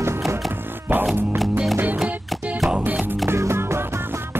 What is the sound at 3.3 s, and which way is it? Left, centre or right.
Music, right.